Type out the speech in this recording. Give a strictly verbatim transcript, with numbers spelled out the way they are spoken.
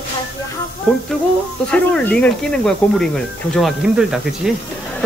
다시 하고 본 뜨고 또 새로운 링을 끼는 거야, 고무링을. 교정하기 힘들다, 그지?